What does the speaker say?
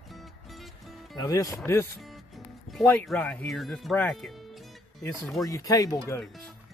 Now this plate right here, this bracket, this is where your cable goes.